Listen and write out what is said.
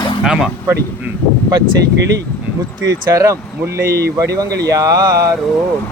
ஆமா. படிக்கும். பச்சை கிளி முத்து சரம் முல்லை வடிவங்கள் யாரோ.